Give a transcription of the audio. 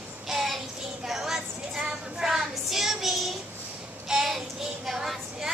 Anything I want to have a promise to me. Anything I want to.